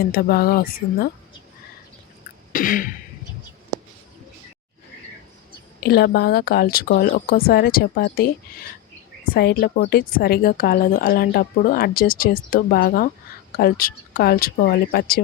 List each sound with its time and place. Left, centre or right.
0.1 s speech: left
2.5 s cough: left
5.8 s speech: left